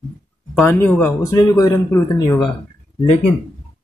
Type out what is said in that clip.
पानी होगा उसमें भी कोई रंग परिवर्तन नहीं होगा, लेकिन।